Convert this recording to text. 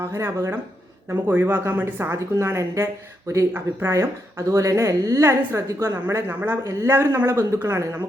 വാഹന അപകടം നമുക്ക് ഒഴിവാക്കാൻ വേണ്ടി സാധിക്കുന്നതാണ് എന്റെ ഒരു അഭിപ്രായം. അതുപോലെ തന്നെ എല്ലാവരും ശ്രദ്ധിക്കുക. നമ്മളെ എല്ലാവരും നമ്മളെ ബന്ധുക്കളാണ്. നമുക്ക്.